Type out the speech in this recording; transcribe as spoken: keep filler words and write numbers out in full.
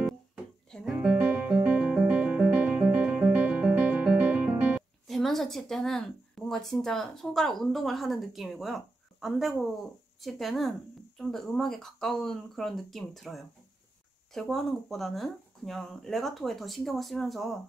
되면 대면서 칠 때는 뭔가 진짜 손가락 운동을 하는 느낌이고요. 안 대고 칠 때는 좀 더 음악에 가까운 그런 느낌이 들어요. 대고 하는 것보다는 그냥 레가토에 더 신경을 쓰면서.